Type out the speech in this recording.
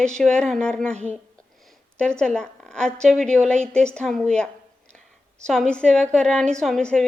शिवाय राहणार नाही. तर चला, आजच्या व्हिडिओला इथेच थांबूया. स्वामी सेवा करा आणि स्वामी सेवे.